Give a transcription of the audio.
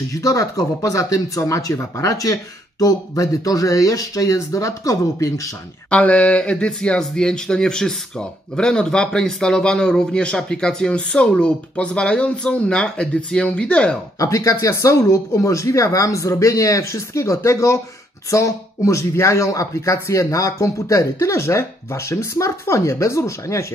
Dodatkowo, poza tym, co macie w aparacie, tu w edytorze jeszcze jest dodatkowe upiększanie. Ale edycja zdjęć to nie wszystko. W Reno 2 preinstalowano również aplikację SoLoop, pozwalającą na edycję wideo. Aplikacja SoLoop umożliwia Wam zrobienie wszystkiego tego, co umożliwiają aplikacje na komputery, tyle że w Waszym smartfonie, bez ruszania się.